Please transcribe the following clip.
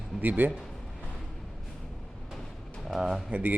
দিবে। এদিকে।